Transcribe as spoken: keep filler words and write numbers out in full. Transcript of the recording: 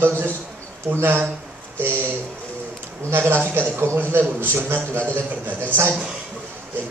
Entonces, una, eh, una gráfica de cómo es la evolución natural de la enfermedad de Alzheimer.